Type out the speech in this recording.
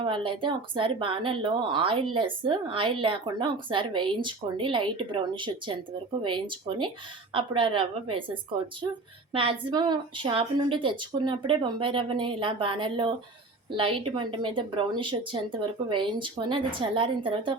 వాళ్ళైతే ఒకసారి బాణల్లో ఆయిల్ లేకుండా ఒకసారి వేయించుకోండి. లైట్ బ్రౌనిష్ వచ్చేంత వరకు వేయించుకొని అప్పుడు ఆ రవ్వ వేసేసుకోవచ్చు. మ్యాక్సిమం షాప్ నుండి తెచ్చుకున్నప్పుడే బొంబాయి రవ్వని ఇలా బాణల్లో లైట్ మంట మీద బ్రౌనిష్ వచ్చేంత వరకు వేయించుకొని అది చల్లారిన తర్వాత.